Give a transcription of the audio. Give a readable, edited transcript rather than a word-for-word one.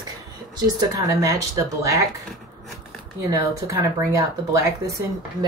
Just to kind of match the black, you know, to kind of bring out the black that's in.